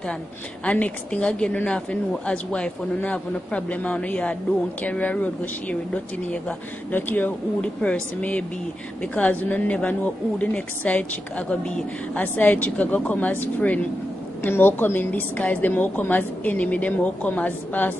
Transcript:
And next thing again, you have to know as wife, when you have no problem on your yard, don't carry a road go share with dirty nigga. No care who the person may be, because you never know who the next side chick a go be. A side chick a go come as friend. Them all come in disguise, them all come as enemy, them all come as pastor.